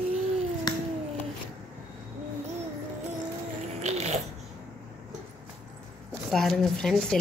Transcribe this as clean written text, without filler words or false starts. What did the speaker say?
பாருங்கள் ஃப்ரெண்ட்ஸ்.